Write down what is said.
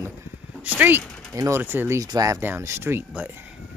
the street in order to at least drive down the street. But